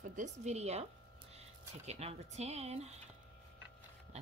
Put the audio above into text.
For this video, ticket number 10.